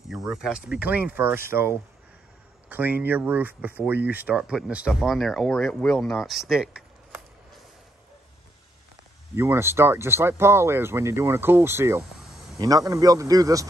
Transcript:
Your roof has to be clean first, so clean your roof before you start putting this stuff on there, or it will not stick. You want to start just like Paul is when you're doing a KoolSeal. You're not going to be able to do this